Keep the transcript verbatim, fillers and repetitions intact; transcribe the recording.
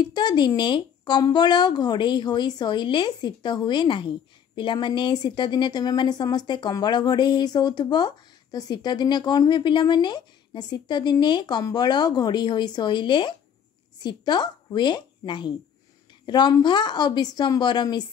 ଶୀତଦିନେ କମ୍ବଳ ଘୋଡ଼େଇ ହୋଇ ଶୋଇଲେ ଶୀତ ହୁଏ ନାହିଁ। ପିଲାମାନେ, ଶୀତଦିନେ ତୁମେମାନେ ସମସ୍ତେ କମ୍ବଳ ଘୋଡ଼େଇ ହେଇ ଶୋଉଥିବ। ତ ଶୀତଦିନେ କ'ଣ ହୁଏ ପିଲାମାନେ? ନା ଶୀତଦିନେ କମ୍ବଳ ଘୋଡ଼େଇ ହୋଇ ଶୋଇଲେ ଶୀତ ହୁଏ ନାହିଁ। ରମ୍ଭା ଓ ବିଶ୍ୱମ୍ବର ମିଶି।